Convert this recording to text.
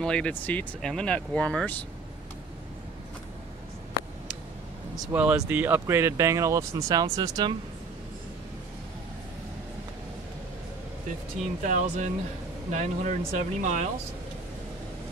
Ventilated seats and the neck warmers, as well as the upgraded Bang & Olufsen sound system. 15,970 miles.